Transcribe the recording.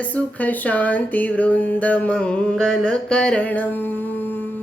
सुख शांती वृंद मंगलकरणम्.